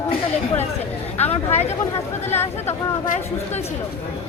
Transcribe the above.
ঘন্টা লেট করে আসছে। আমার ভাই যখন হাসপাতালে আসে তখন আমার ভাই সুস্থই ছিল।